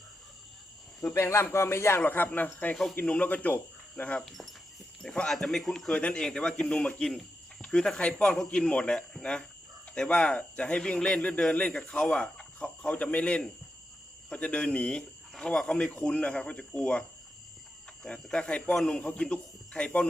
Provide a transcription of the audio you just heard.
คือแป้งล่ำก็ไม่ยากหรอกครับนะให้เขากินนมแล้วก็จบนะครับ แต่เขาอาจจะไม่คุ้นเคยนั่นเอง แต่ว่ากินนมมากิน คือถ้าใครป้อนเขากินหมดแหละนะ แต่ว่าจะให้วิ่งเล่นหรือเดินเล่นกับเขาอ่ะเขาจะไม่เล่น เขาจะเดินหนีเพราะว่าเขาไม่คุ้นนะครับเขาจะกลัว นะแต่ถ้าใครป้อนนมเขากินทุกใครป้อน